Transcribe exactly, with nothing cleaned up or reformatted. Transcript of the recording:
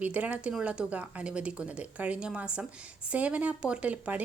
വിതരണത്തിനുള്ള തുക അനുവദിക്കുന്നത്. കഴിഞ്ഞ മാസം സേവന പോർട്ടൽ.